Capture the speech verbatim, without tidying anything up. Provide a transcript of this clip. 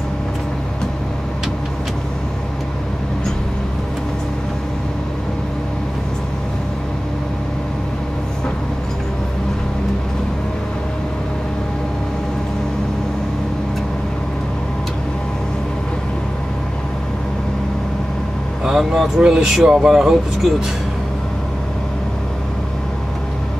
I'm not really sure, but I hope it's good.